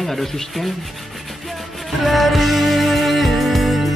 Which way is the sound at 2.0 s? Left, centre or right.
Centre.